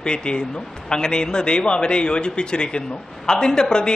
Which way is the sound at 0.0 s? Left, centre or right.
Left.